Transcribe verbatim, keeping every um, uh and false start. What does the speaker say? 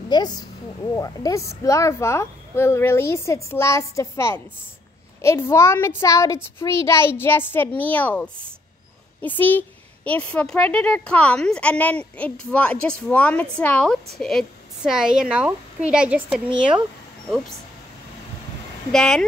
This, this larva will release its last defense. It vomits out its predigested meals. You see, if a predator comes and then it vo- just vomits out its, uh, you know, predigested meal, oops, then